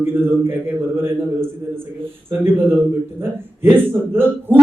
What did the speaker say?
जाऊन काय काय बरोबर आहे ना, व्यवस्थित आहे ना सगळं, संदीपला जाऊन भेटते. तर हे सगळं खूप.